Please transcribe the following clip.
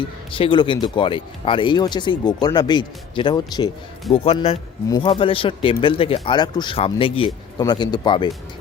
সেগুলো কিন্তু করে। আর এই হচ্ছে সেই গোকর্ণা বিচ, যেটা হচ্ছে গোকর্ণার মহাবালেশ্বর টেম্পল থেকে আর একটু সামনে গিয়ে তোমরা কিন্তু পাবে।